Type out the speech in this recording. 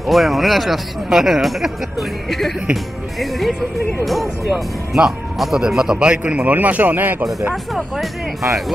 応援お願いします。本当に。え、嬉しすぎる、どうしよう。なあ、後でまたバイクにも乗りましょうね、これで。あ、そう、これで。はい。